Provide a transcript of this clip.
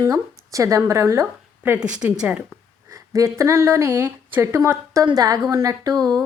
చిదంబరంలో ప్రతిష్ఠించారు. విత్తనంలోనే చెట్టు మొత్తం దాగి ఉన్నట్టు.